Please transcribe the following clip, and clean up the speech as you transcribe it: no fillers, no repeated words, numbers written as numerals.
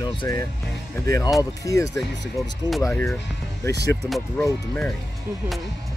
Know what I'm saying? And then all the kids that used to go to school out here, they shipped them up the road to Marion. Mm-hmm.